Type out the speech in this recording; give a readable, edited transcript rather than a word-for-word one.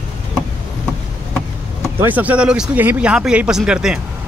तो भाई सबसे ज़्यादा लोग इसको यहाँ पे यही पसंद करते हैं।